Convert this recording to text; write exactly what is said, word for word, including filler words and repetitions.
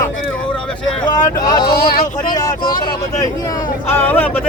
આ આ જોવો તો ખરી, આ છોકરા બધાય. આ હવે બધા.